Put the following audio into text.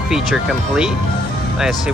Feature complete. I see.